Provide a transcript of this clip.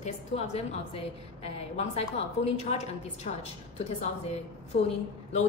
Test two of them of the one cycle of phoning charge and discharge to test out the phoning load.